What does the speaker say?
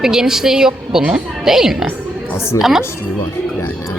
Bir genişliği yok bunun, değil mi? Aslında genişliği var. Yani.